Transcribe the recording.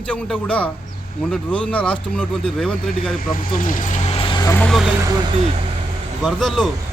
ఉంటే కూడా మొన్నటి రోజున రాష్ట్రంలో ఉన్నటువంటి రేవంత్ రెడ్డి గారి ప్రభుత్వము ఖమ్మంలో జరిగినటువంటి వరదల్లో.